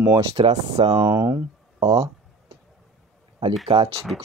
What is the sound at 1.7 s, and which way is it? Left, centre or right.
Speech, right.